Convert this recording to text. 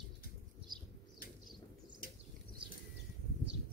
(no speech)